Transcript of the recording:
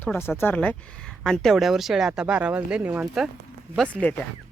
थोडासा चारलाय आणि तेवढ्यावर शेळ्या आता 12 वाजले, निवांत बसले त्या.